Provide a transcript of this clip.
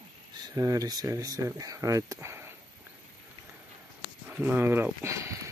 ಸರಿ ಸರಿ ಸರಿ, ಆಯಿತು. ನಾಗರಾವ್.